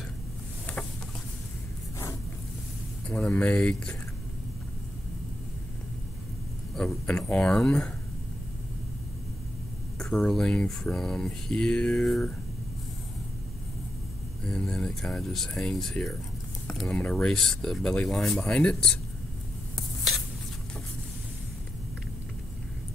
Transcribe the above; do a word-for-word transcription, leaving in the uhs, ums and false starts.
I wanna make a, an arm curling from here, and then it kinda just hangs here. And I'm gonna erase the belly line behind it.